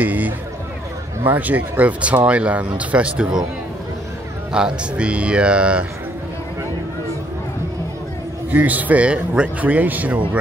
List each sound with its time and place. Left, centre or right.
0.0 s speech: right
4.5 s speech: centre
8.5 s speech: right